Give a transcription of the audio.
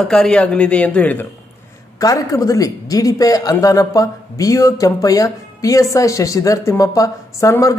ಸಹಕಾರಿಯಾಗಲಿದೆ ಎಂದು ಹೇಳಿದರು. ಕಾರ್ಯಕ್ರಮದಲ್ಲಿ DDPI Andanappa, BO Kempaiah, PSI Shashidhar Thimmappa, Sanmarga.